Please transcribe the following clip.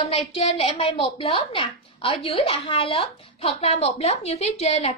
Này trên là em may một lớp nè, ở dưới là hai lớp. Thật ra một lớp như phía trên là.